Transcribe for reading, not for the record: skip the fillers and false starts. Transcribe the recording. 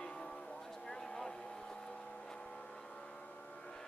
Just barely run.